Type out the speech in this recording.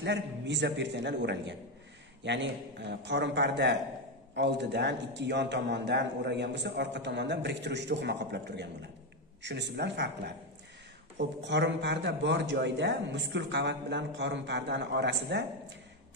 Mezoperitoneal o'ralgan. Ya'ni qorin parda oldidan, ikki yon tomondan o'ralgan bo'lsa, orqa tomondan biriktiruvchi to'qima qoplab turgan bo'ladi. Shunisi bilan farqlari. Xo'p, qorin parda bor joyda muskul qavat bilan qorin pardani orasida.